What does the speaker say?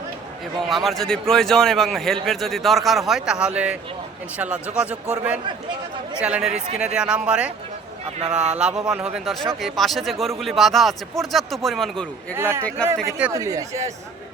এবং আমার যদি প্রয়োজন এবং হেল্পের যদি দরকার হয় তাহলে ইনশাল্লাহ যোগাযোগ করবেন চ্যানেলের স্ক্রিনে দেওয়া নাম্বারে, আপনারা লাভবান হবেন। দর্শক, এই পাশে যে গরুগুলি বাঁধা আছে, পর্যাপ্ত পরিমাণ গরু, এগুলা টেকনাফ থেকে তেঁতুলিয়া।